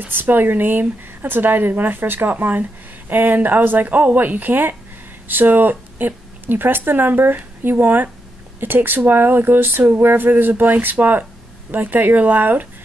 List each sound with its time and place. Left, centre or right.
0.0 s speech: right